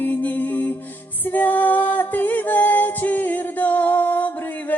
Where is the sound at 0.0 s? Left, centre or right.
Left.